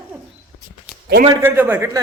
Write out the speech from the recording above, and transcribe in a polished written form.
Comment કરજો ભાઈ, કેટલા.